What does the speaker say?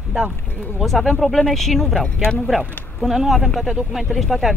Da, o să avem probleme și nu vreau, chiar nu vreau. Până nu avem toate documentele și toate.